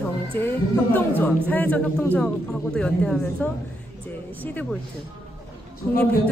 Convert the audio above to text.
경제 협동조합, 사회적 협동조합하고도 연대하면서 이제 시드볼트, 국립.